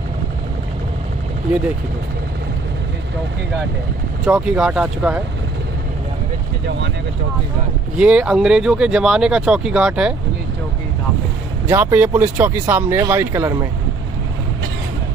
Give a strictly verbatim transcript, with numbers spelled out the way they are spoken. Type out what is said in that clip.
ये देखिए दोस्तों, ये चौकी घाट है, चौकी घाट आ चुका है। अंग्रेज के जमाने का चौकी घाट। ये अंग्रेजों के जमाने का चौकी घाट है, पुलिस चौकी जहाँ पे ये पुलिस चौकी सामने है वाइट कलर में।